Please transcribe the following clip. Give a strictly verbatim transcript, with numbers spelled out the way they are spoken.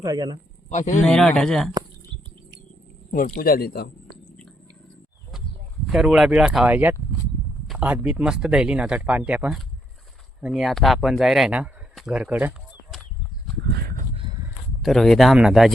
नाही राहटाच्या. भरपूर झाली. तर उळा बिळा खावायच्यात, हातबीत मस्त धैली ना तट पाणत्या पण. आणि आता आपण जाय राय ना घरकडं. तर होय दाम ना दाजी.